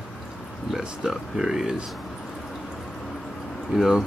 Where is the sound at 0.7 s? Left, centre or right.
Centre.